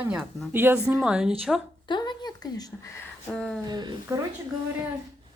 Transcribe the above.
Понятно. Я знімаю, нічого? Да, нет, конечно. Короче говоря,